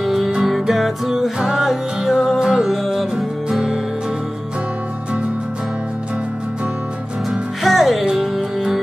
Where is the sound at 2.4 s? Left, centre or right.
Centre.